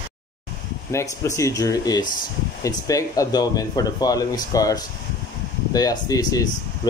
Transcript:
Next procedure is inspect abdomen for the following scars: diastasis.